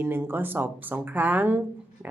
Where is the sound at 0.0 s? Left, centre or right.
Right.